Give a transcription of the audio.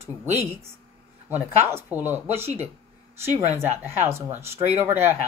2 weeks. When the cops pull up, what she do? She runs out the house and runs straight over to her house.